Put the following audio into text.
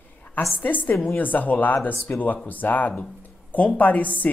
As testemunhas arroladas pelo acusado compareceram.